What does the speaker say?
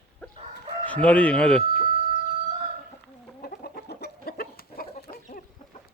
Şunları yiyin hadi.